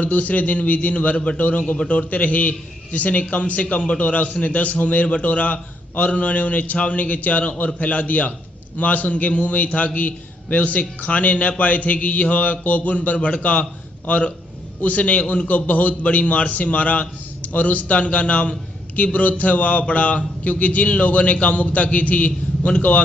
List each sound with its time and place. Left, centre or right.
0.0 s a man's voice: left
3.6 s a man's voice: left